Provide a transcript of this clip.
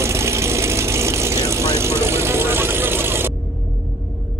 Frank for the win, boys.